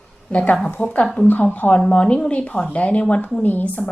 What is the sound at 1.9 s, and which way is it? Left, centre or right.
A woman's voice, left.